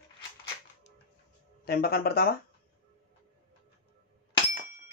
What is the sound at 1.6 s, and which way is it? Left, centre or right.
Speech, left.